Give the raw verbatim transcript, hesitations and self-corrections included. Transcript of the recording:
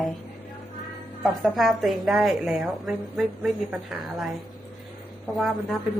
ปรับสภาพตัวเองได้แล้วไม่ไม่ไม่มีปัญหาอะไร เพราะว่ามันน่าเป็น